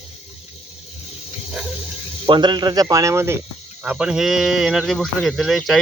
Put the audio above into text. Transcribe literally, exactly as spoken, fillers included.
पंधरा लिटरच्या पाण्यामध्ये आपण हे एनर्जी बूस्टर घेतलेलं आहे. चाळीस.